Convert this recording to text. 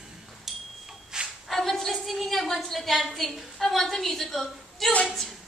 I want the singing, I want the dancing, I want a musical. Do it!